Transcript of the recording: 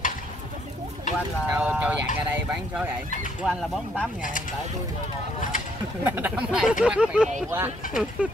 Của anh là Sao cho dạt ra đây bán số vậy? Của anh là 48 ngàn, tại tôi 11 Mắt mày mù quá.